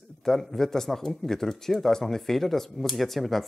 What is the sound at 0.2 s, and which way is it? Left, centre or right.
Speech, centre.